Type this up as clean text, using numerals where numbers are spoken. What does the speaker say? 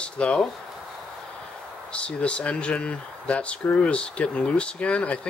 Though, see this engine, that screw is getting loose again. I think.